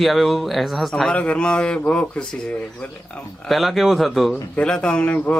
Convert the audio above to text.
આવે એવું અહેસાસ થાય? અમારા ઘરમાં હવે બહુ ખુશી છે. પહેલા કેવું થતું? પહેલા તો અમને બહુ.